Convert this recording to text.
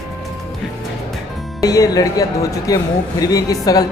ये लड़कियां धो चुकी है मुंह, फिर भी इनकी शकल।